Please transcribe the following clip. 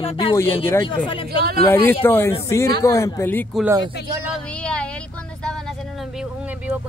En vivo y en directo. Lo he visto en circos, en películas. Yo lo vi a él cuando estaban haciendo un en vivo con